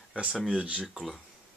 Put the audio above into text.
Essa é a minha edícula.